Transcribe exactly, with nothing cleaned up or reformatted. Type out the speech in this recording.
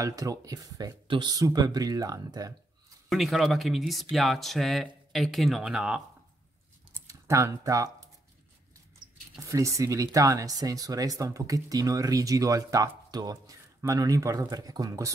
Altro effetto super brillante. L'unica roba che mi dispiace è che non ha tanta flessibilità, nel senso resta un pochettino rigido al tatto, ma non importa perché comunque.